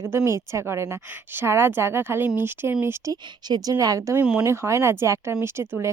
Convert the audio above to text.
একদমই ইচ্ছা করে না। সারা জায়গা খালি মিষ্টি আর মিষ্টি, সেজন্য একদমই মনে হয় না যে একটা মিষ্টি তুলে।